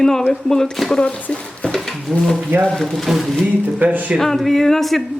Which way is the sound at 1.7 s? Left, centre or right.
Centre.